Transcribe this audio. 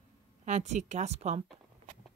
Antique gas pump.